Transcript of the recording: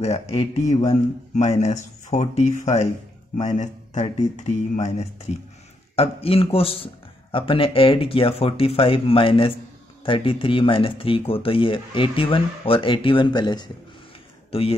गया 81 minus 45 minus 33 minus 3। अब इनको अपने ऐड किया 45 माइनस 33 माइनस 3 को, तो ये 81 और 81 पहले से, तो ये।